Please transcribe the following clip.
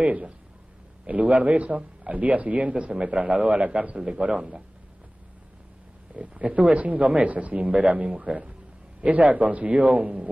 Ellos. En lugar de eso, al día siguiente se me trasladó a la cárcel de Coronda. Estuve 5 meses sin ver a mi mujer. Ella consiguió un